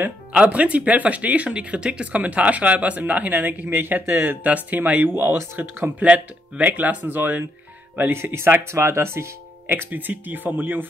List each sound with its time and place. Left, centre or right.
0.3 s speech: right
5.1 s speech: right
5.9 s speech: right
8.0 s speech: right
9.7 s speech: right